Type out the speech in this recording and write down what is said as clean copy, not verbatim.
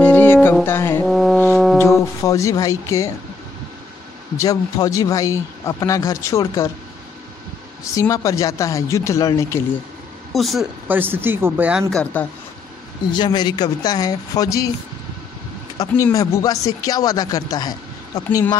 मेरी एक कविता है जो फौजी भाई के, जब फौजी भाई अपना घर छोड़कर सीमा पर जाता है युद्ध लड़ने के लिए, उस परिस्थिति को बयान करता यह मेरी कविता है। फौजी अपनी महबूबा से क्या वादा करता है, अपनी माँ।